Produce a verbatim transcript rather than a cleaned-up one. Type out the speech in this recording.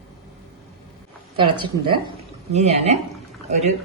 തിളച്ചിട്ടുണ്ട്. ഇനി ഞാൻ ഒരു